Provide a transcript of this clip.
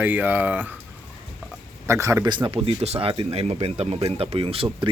Ay tag-harvest na po dito sa atin ay mabenta mabenta po yung soft.